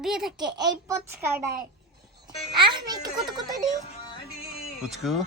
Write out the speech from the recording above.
দিয়ে থাকে এই পচকাটায়। আমি একটু কত কত দিই। পুচকু।